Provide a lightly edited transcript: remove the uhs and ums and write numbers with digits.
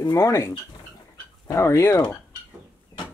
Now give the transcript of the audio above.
Good morning. How are you?